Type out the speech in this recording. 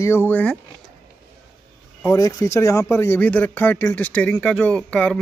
दिए हुए हैं। और एक फीचर यहाँ पर ये भी दे रखा है टिल्ट स्टीयरिंग का, जो कार।